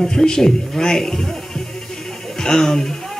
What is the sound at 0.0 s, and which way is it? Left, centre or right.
Speech, centre.